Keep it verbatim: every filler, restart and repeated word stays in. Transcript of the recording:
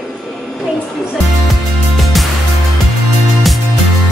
Thank you so